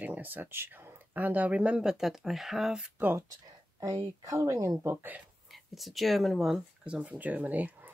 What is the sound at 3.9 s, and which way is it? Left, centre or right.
Speech, right.